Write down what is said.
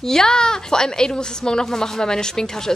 Ja! Vor allem, ey, du musst es morgen nochmal machen, weil meine Schminktasche ist